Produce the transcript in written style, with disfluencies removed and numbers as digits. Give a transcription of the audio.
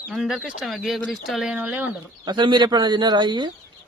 అందరికి ఇష్టమే, గేగుడు ఇష్టం లేని వాళ్ళే ఉండరు. అసలు మీరు ఎప్పుడైనా తిన్నారా ఇవి?